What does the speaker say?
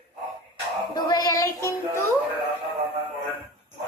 ডুবে গেলে কিন্তু।